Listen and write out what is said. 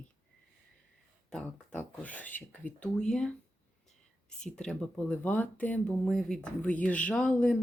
Так, також ще квітує. Всі треба поливати, бо ми виїжджали.